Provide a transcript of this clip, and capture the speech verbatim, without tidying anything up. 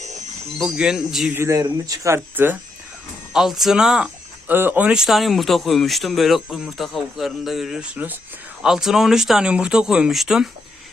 Bugün civcivlerini çıkarttı. Altına on üç tane yumurta koymuştum. Böyle yumurta kabuklarını da görüyorsunuz. Altına on üç tane yumurta koymuştum.